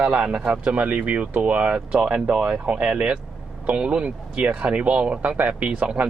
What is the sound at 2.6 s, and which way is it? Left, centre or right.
Speech, right.